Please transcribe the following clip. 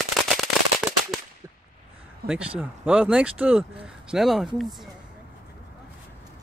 Nächste. Los, nächste. Schneller, gut.